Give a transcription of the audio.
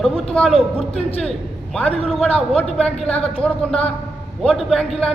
ప్రభుత్వాలు గుర్తించి మాదిగలు కూడా ఓటు బ్యాంకు లాగా చూడకుండా ఓటు బ్యాంకు.